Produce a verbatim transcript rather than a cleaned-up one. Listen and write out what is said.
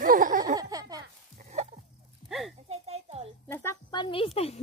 Title? Nasakpan mi.